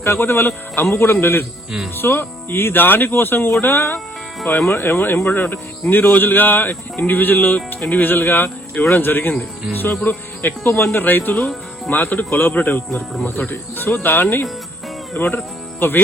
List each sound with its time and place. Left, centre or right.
0.0 s speech: left
10.7 s speech: left